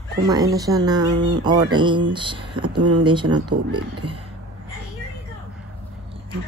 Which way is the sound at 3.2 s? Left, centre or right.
Right.